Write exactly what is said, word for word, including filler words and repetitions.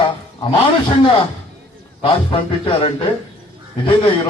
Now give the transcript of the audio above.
అమానుషంగా రాసి పంపించారంటే నిజంగా ఈ.